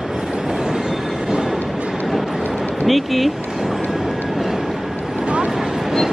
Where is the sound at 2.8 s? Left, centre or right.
Centre.